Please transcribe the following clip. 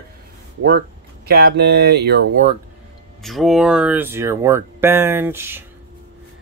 Work cabinet, your work drawers, your workbench.